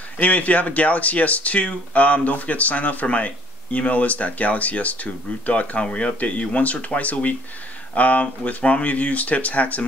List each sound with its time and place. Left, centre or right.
0.2 s speech: left